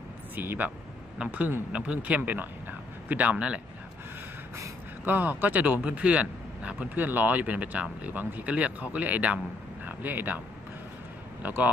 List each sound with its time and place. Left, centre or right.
0.4 s a man's voice: right
5.0 s speech: right
11.4 s speech: right